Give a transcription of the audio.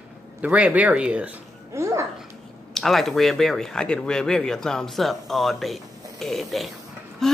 The red berry is. Mm. I like the red berry. I get a red berry a thumbs up all day, every day.